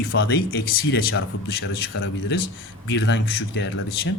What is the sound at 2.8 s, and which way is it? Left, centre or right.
Speech, left.